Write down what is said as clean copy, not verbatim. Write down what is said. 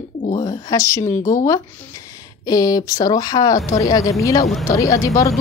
وهش من جوه. بصراحة طريقة جميلة، والطريقة دي برضو.